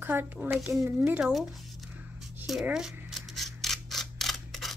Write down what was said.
Cut like in the middle here.